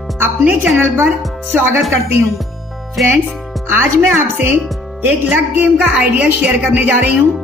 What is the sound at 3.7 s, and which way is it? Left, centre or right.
A woman's voice, right.